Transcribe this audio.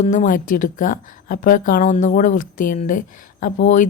ഒന്ന് മാറ്റിയെടുക്കുക. അപ്പോൾ കാണാൻ ഒന്നുകൂടെ വൃത്തിയുണ്ട്. അപ്പോൾ.